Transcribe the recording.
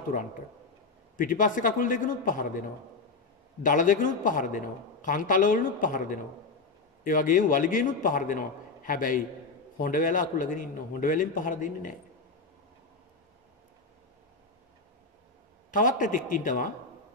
සතුරන්ට. පිටිපස්සේ කකුල් දෙකනුත් පහර දෙනවා. දල දෙකනුත් පහර දෙනවා. කන්තල වලිනුත් පහර දෙනවා. ඒ වගේම වලිගෙනුත් පහර දෙනවා. හැබැයි හොඬ වැල අකුලගෙන ඉන්නවා. හොඬ වැලෙන් පහර දෙන්නේ නැහැ. තවත් ඇතෙක් ඉන්නවා.